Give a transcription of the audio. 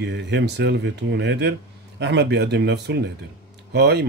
himself to نادر. أحمد بيقدم نفسه لنادر. Hi.